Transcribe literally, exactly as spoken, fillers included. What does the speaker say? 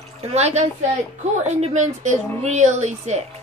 And like I said, Cool Endermans is really sick.